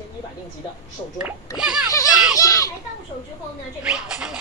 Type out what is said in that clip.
100令吉的手镯。钱财到手之后呢，这名老。